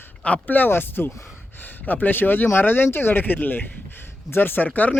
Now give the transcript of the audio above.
आपल्या वास्तू, आपल्या शिवाजी महाराजांचे गडकिल्ले जर सरकारने.